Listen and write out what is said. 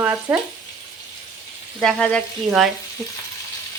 আছে, দেখা যাক কি হয়।